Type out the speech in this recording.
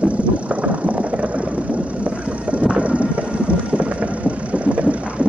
(no speech)